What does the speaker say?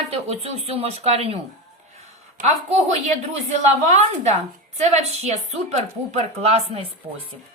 Оцю всю мошкарню. А в кого є, друзі, лаванда, це вообще супер-пупер класний спосіб.